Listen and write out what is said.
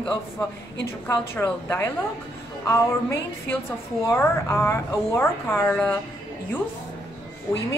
Of intercultural dialogue. Our main fields of work are youth, women.